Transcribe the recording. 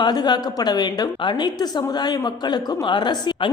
பாதுகாக்கப்பட வேண்டும். அனைத்து சமுதாய மக்களுக்கும் அரசு.